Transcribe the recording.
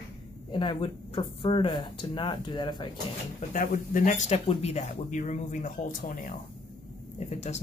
And I would prefer to not do that if I can, but the next step would be removing the whole toenail if it does